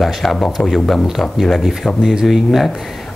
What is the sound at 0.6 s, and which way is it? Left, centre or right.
Speech, left.